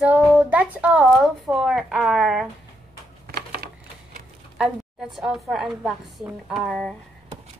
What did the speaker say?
So that's all for unboxing our.